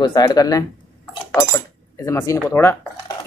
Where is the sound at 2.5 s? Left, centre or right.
Centre.